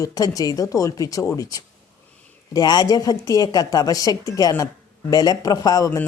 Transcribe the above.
യുദ്ധം ചെയ്ത് തോൽപ്പിച്ച് ഓടിച്ചു. രാജഭക്തിയേക്കാൾ തപശക്തിക്കാണ് ബലപ്രഭാവമെന്ന്.